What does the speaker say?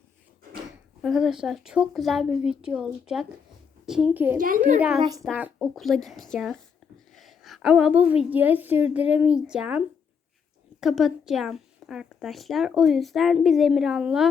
Arkadaşlar, çok güzel bir video olacak. Çünkü birazdan okula gideceğiz. Ama bu videoyu sürdüremeyeceğim. Kapatacağım arkadaşlar. O yüzden biz Emirhan'la.